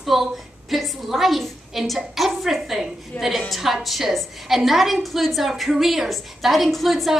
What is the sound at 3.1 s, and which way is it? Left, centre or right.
Speech, left.